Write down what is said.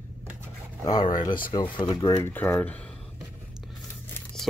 All right, let's go for the graded card. So